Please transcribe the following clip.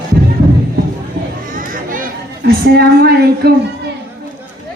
അസ്സലാമു അലൈക്കും.